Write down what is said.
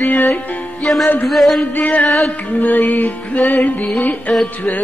Yemek verdi, ekmek verdi, et verdi.